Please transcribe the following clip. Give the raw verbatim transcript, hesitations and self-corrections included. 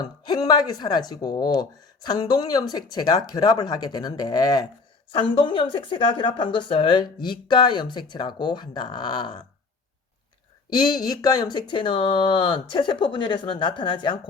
핵막이 사라지고 상동염색체가 결합을 하게 되는데 상동염색체가 결합한 것을 이가염색체라고 한다. 이 이가염색체는 체세포 분열에서는 나타나지 않고.